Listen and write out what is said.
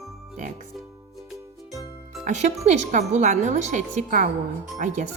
текст. А щоб книжка була не лише цікавою, а